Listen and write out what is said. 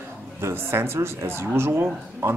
The sensors, as usual, on